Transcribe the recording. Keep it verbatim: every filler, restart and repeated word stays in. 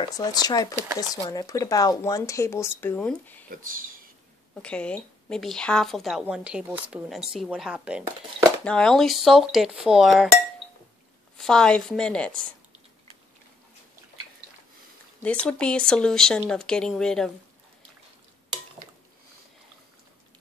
So let's try put this one. I put about one tablespoon. That's Okay, maybe half of that one tablespoon and see what happened. Now I only soaked it for five minutes. This would be a solution of getting rid of.